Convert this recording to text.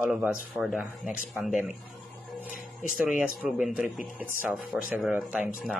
All of us for the next pandemic. History has proven to repeat itself for several times now.